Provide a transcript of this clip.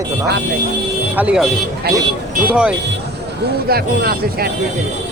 তো না? খালি গাভি। দুধ হয়? দুধ এখন আছে 60 লিটার।